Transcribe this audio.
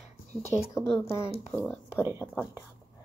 And take a blue band, put it up on top.